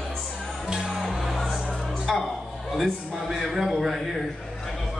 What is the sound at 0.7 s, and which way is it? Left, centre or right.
Music, centre.